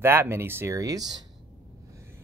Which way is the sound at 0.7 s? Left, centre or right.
Right.